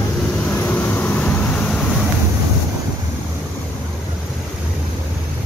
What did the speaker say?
(no speech)